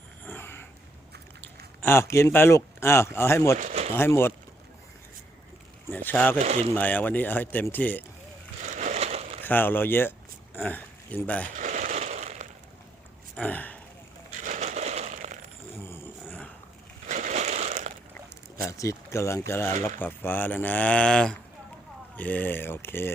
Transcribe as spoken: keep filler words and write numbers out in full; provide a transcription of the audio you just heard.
อ้าวกินไปลูกอ้าวเอาให้หมดเอาให้หมด เนี่ยเช้าก็กินใหม่เอาวันนี้เอาให้เต็มที่ ข้าวเราเยอะอ่ะกินไป อ่ะ อืมอ่ะ พระอาทิตย์กำลังจะลาลับขอบฟ้าแล้วนะ เย่โอเค